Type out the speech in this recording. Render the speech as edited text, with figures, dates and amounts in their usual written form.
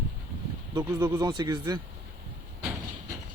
9 9 18'di.